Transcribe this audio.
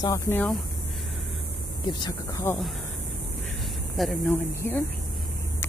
Off now. Give Chuck a call. Let him know I'm here.